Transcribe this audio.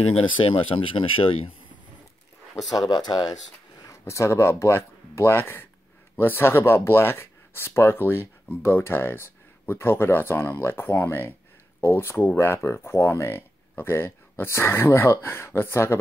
Even going to say much. I'm just going to show you. Let's talk about ties. Let's talk about black. Let's talk about black sparkly bow ties with polka dots on them, like Kwame, old school rapper Kwame. Okay, let's talk about.